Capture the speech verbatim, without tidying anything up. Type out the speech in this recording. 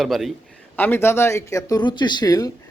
বাড়ি। আমি দাদা এত রুচিশীল।